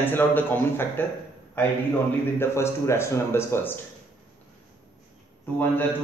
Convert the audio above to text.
Cancel out the common factor. I deal only with the first two rational numbers first. 2 1s are 2.